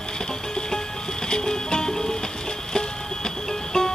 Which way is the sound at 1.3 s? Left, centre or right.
Left.